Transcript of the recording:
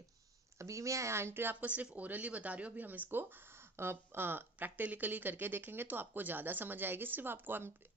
अभी मैं एंट्री आपको सिर्फ ओरली बता रही हूँ, अभी हम इसको प्रैक्टिकली करके देखेंगे तो आपको ज़्यादा समझ आएगी। सिर्फ आपको।